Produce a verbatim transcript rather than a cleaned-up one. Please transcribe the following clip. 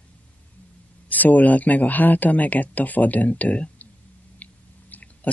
Szólalt meg a háta megett a fadöntő. A